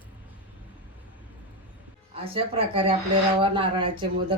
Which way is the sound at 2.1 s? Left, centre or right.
Right.